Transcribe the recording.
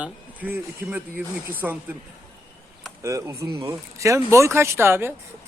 2 metre 22 santim uzunluğu. Senin boy kaçtı abi?